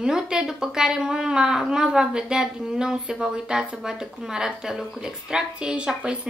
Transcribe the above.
Minute, după care mă va vedea din nou, se va uita să vadă cum arată locul extracției și apoi se